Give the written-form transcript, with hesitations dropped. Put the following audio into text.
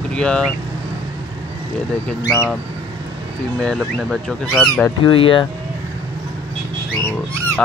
शुक्रिया। ये देखें जनाब, फीमेल अपने बच्चों के साथ बैठी हुई है। तो।